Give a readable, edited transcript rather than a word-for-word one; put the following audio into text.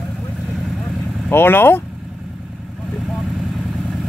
Oh no?